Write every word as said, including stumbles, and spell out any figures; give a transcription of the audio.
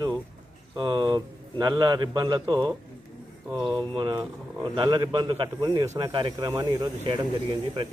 నల్ల రిబ్బన్లతో మన నల్ల రిబ్బన్లు కట్టుకుని నిరసన కార్యక్రమాన్ని ఈరోజు చేయడం జరిగింది. ప్రతి.